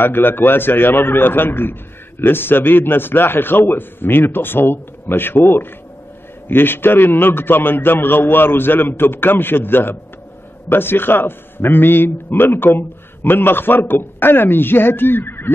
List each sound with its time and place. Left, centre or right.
0.0 s a man's voice: left